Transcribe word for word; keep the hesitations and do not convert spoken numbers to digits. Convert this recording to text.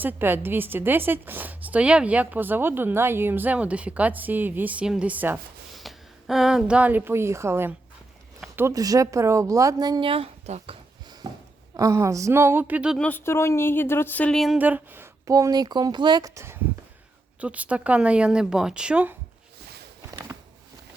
п'ять двісті десять стояв як по заводу на U M Z модифікації вісімдесят. Е, Далі поїхали. Тут вже переобладнання. Так. Ага, знову під односторонній гідроциліндр, повний комплект. Тут стакана я не бачу.